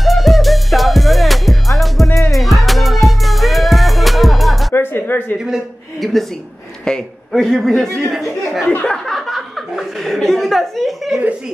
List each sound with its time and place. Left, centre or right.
0.0 s music: centre
4.7 s music: left
6.8 s a man's voice: centre
8.1 s chuckle: centre